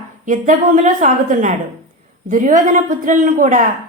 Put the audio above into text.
యుద్ధభూమిలో సాగుతున్నాడు. దుర్యోధన పుత్రులను కూడా.